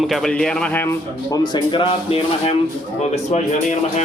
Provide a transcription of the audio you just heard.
కవల్యే నమః. ఓం శంకరాత్మే నమః. ఓం విశ్వజనే నమః.